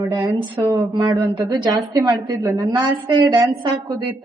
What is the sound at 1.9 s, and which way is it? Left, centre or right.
Speech, right.